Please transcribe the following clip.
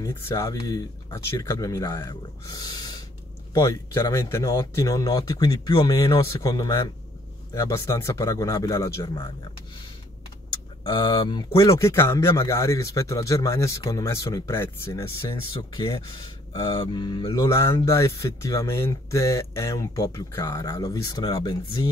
Iniziavi a circa 2000 euro. Poi chiaramente notti, non notti, quindi più o meno secondo me è abbastanza paragonabile alla Germania. Quello che cambia magari rispetto alla Germania secondo me sono i prezzi, nel senso che l'Olanda effettivamente è un po' più cara, l'ho visto nella benzina.